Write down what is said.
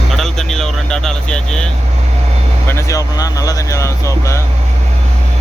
கடல் தண்ணியில் ஒரு 2 ஆட்டம் அலசியாச்சு. இப்போ என்ன செய்வாப்புலனா நல்ல தண்ணியில் அலசுவாப்புல.